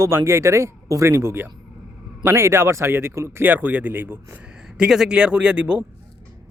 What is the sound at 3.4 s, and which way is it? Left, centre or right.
Speech, right.